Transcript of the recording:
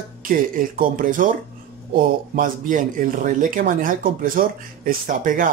Que el compresor, o más bien el relé que maneja el compresor, está pegado.